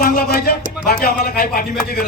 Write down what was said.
चांगला पाहिजे, बाकी आम्हाला काही पाठिंब्याची गरज.